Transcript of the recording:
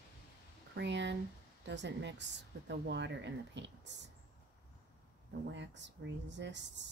Crayon doesn't mix with the water and the paints. The wax resists.